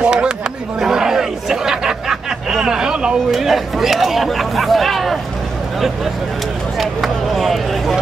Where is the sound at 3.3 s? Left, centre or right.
Centre.